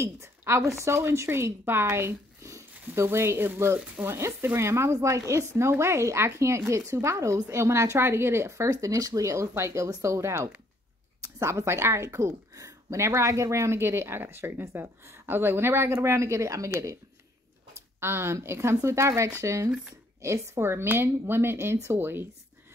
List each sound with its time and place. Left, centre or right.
0.0 s a woman's voice: right
17.7 s speech: right